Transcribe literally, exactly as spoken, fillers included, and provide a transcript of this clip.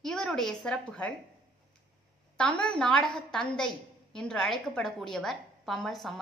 இவருடைய சிறப்புகள்: தமிழ் நாடக தந்தை என்று அழைக்கப்படக்கூடியவர் பம்மல்.